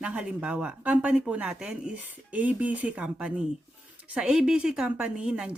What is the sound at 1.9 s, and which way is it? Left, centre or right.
Speech, right.